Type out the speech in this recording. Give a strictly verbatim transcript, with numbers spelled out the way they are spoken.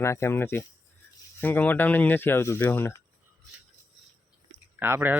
નાખે એમ નથી, કેમ કે મોઢામાં જ નથી આવતું ભેહુંને. આપણે.